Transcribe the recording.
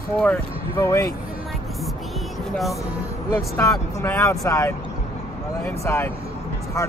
4 Evo 8. You know, it looks stock from the outside, on the inside, it's hard.